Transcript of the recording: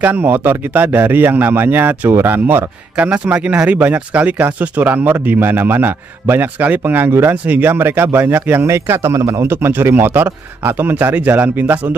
Motor kita dari yang namanya curanmor. Karena semakin hari banyak sekali kasus curanmor di mana-mana. Banyak sekali pengangguran sehingga mereka banyak yang nekat teman-teman untuk mencuri motor atau mencari jalan pintas untuk